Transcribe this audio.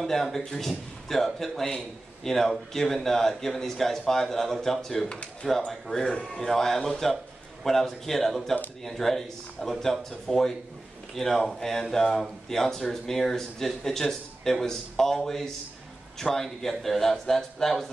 Down victory to pit lane, you know, giving these guys five that I looked up to throughout my career. You know, I looked up when I was a kid. I looked up to the Andrettis. I looked up to Foyt, you know, and the Unsers, Mears. It was always trying to get there. That was the